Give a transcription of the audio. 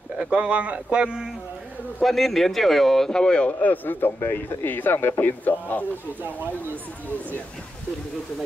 光观音莲就有差不多有20种的以上的品种哦。这个水站花一年四季都是这样，这里面可以。